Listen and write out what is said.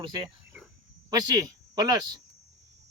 છે. પછી પ્લસ.